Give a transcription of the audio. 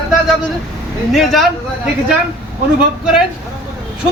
নিয়ে যান, দেখে যান, অনুভব করেন।